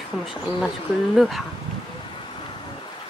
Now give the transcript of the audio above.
ما شاء الله تقول لوحة.